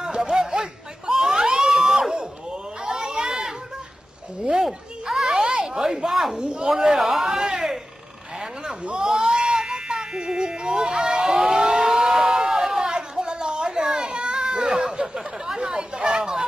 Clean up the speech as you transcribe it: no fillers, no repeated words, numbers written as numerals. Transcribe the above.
อย่าเพิ่งโอ้ย อะไรอ่ะ โห อะไร เฮ้ยบ้าหูคนเลยเหรอแพงนะหูคน ได้ตังค์ ตายคนละ100เลย ค่าตัว